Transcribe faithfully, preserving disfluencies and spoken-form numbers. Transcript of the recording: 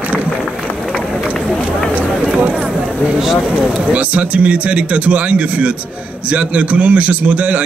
Was hat die Militärdiktatur eingeführt? Sie hat ein ökonomisches Modell